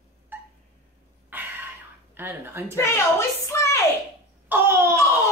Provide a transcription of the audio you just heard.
I don't know. I'm terrible. They always slay. Oh!